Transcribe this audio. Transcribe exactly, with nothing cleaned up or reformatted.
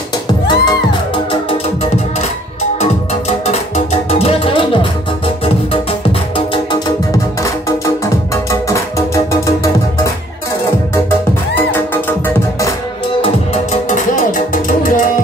Diez segundos. Dos, uno.